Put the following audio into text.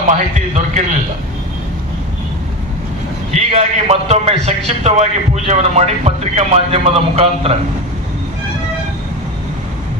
ಮಾಹಿತಿ ದೊರಕಿರಲಿಲ್ಲ. ಹೀಗಾಗಿ ಮತ್ತೊಮ್ಮೆ ಸಂಕ್ಷಿಪ್ತವಾಗಿ ಪೂಜೆಯನ್ನು ಮಾಡಿ ಪತ್ರಿಕಾ ಮಾಧ್ಯಮದ ಮುಖಾಂತರ.